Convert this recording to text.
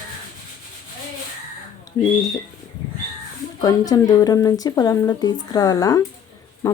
నీళ్ళు కొంచెం దూరం నుంచి పొలంలో తీసుకురావాలా. మా.